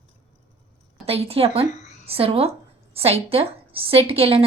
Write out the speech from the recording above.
आता इथे आपण सर्व साहित्य सेट केल्यानंतर.